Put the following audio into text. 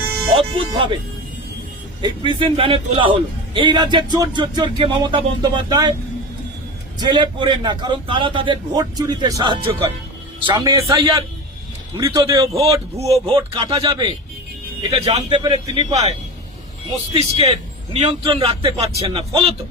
অদ্ভুতভাবে এই প্রিজন ভ্যানে তোলা হলো। এই রাজ্যের চোর জোচ্চোরকে মমতা বন্দ্যোপাধ্যায় জেলে পড়েন না, কারণ তারা তাদের ভোট চুরিতে সাহায্য করে। সামনে এসআইআর, মৃতদেহ ভোট, ভুয়ো ভোট কাটা যাবে, এটা জানতে পেরে তিনি পায় মস্তিষ্কের নিয়ন্ত্রণ রাখতে পারছেন না। ফলত।